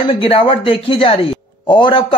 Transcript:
में गिरावट देखी जा रही है और अब।